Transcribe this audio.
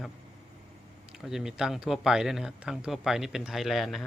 ก็จะมีตั้งทั่วไปด้วยนะฮะตั้งทั่วไปนี่เป็นไทยแลนด์นะฮะ